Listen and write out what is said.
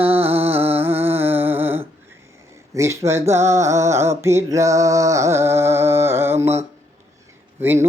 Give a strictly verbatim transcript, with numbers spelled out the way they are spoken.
విశ్వదాభిరామ. విను.